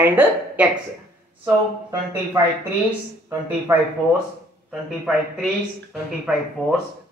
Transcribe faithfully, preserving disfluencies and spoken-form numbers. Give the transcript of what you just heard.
And x. So twenty-five threes, twenty-five fours, twenty-five threes, twenty-five fours.